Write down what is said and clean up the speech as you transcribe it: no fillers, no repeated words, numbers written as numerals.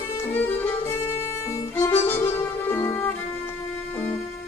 (no speech)